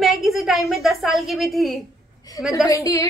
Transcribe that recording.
मैं किसी टाइम में 10 साल की भी थी। मैं 28।